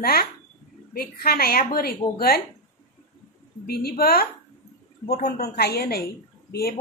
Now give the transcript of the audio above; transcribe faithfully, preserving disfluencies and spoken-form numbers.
ना बे खानाया बोरै गगोन बिनिबो बथन दंखायो नै बे।